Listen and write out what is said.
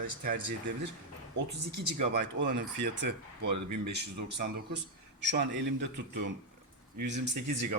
Tercih edilebilir. 32 GB olanın fiyatı bu arada 1599. Şu an elimde tuttuğum 128 GB.